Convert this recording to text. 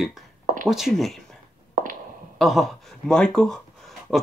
What's your name? Michael?